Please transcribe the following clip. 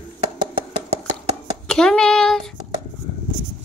Kemer.